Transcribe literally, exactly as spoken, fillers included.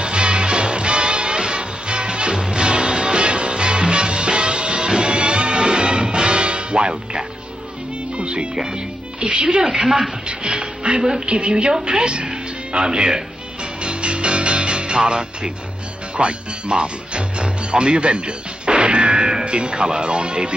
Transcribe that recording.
Wildcat. Pussycat. If you don't come out, I won't give you your present. I'm here. Tara King. Quite marvelous. On The Avengers. In color on A B C.